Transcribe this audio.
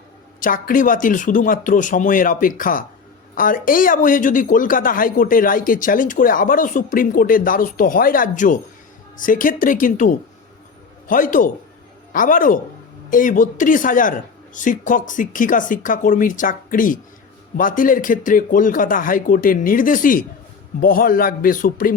চাকরি বাতিল শুধুমাত্র সময়ের অপেক্ষা। আর এই আবহে যদি কলকাতা হাইকোর্টের রায়কে চ্যালেঞ্জ করে আবারও সুপ্রিম কোর্টের দ্বারস্থ হয় রাজ্য, সেক্ষেত্রে কিন্তু হয়তো আবারও এই 32,000 শিক্ষক, শিক্ষিকা, শিক্ষাকর্মীর চাকরি বাতিলের ক্ষেত্রে কলকাতা হাইকোর্টের নির্দেশই বহাল রাখবে সুপ্রিম।